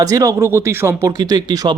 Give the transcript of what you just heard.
কাজের অগ্রগতি সম্পর্কিত একটি সভা।